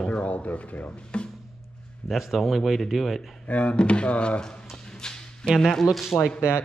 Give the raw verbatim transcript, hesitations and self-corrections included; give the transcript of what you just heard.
They're all dovetailed. That's the only way to do it. And, uh, And that looks like that.